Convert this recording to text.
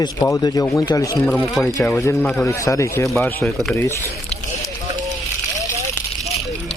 ભાવ તો જે 39 નંબર મગફળી છે, વજનમાં થોડીક સારી છે, 1231.